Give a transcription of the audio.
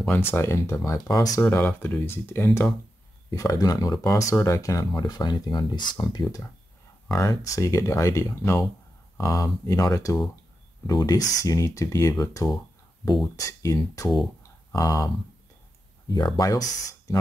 Once I enter my password, all I have to do is hit enter. If I do not know the password, I cannot modify anything on this computer. All right, so you get the idea. Now, in order to do this, you need to be able to boot into your BIOS. In